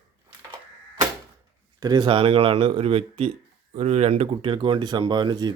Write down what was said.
ഇത്രയും സാധനങ്ങളാണ് ഒരു വ്യക്തി ഒരു രണ്ട് കുട്ടികൾക്ക് വേണ്ടി സംഭാവന ചെയ്തത്.